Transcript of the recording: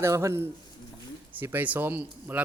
แต่ว่าเพิ่นสิไปซ้อมหมอลำ